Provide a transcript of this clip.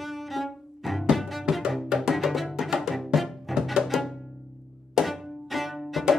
(no speech)